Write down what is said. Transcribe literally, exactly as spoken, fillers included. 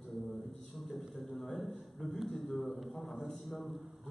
Édition de Capitale de Noël. Le but est de prendre un maximum de